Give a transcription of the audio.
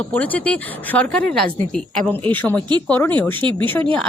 পরিচিতি, সরকারের রাজনীতি এবং এই সময় কি করণীয় সেই বিষয় নিয়ে।